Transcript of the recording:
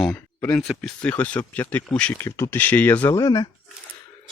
В принципі, з цих ось п'яти кущиків тут ще є зелене.